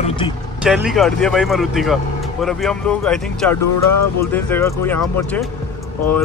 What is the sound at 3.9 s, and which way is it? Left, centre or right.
Speech, left.